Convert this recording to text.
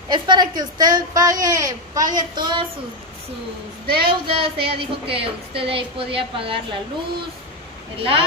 Es para que usted pague todas sus deudas. Ella dijo que usted ahí podía pagar la luz, el agua.